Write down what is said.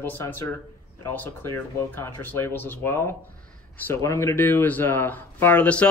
Sensor. It also cleared low contrast labels as well. So what I'm going to do is fire this up.